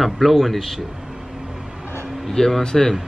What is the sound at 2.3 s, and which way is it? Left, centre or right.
Speech, centre.